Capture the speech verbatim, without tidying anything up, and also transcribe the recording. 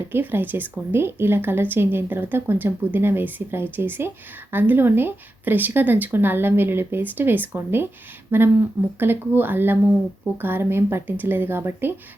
Fry చేసుకోండి. ఇలా colour change అయిన తర్వాత కొంచెం పుదీనా వేసి ఫ్రై చేసి అందులోనే ఫ్రెష్గా దంచుకున్న అల్లం వెల్లుల్లి పేస్ట్ వేసుకోండి. మనం ముక్కలకు అల్లము, ఉప్పు, కారం ఏం పట్టించలేదు కాబట్టి.